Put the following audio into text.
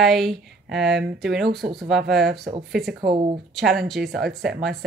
doing all sorts of other sort of physical challenges that I'd set myself.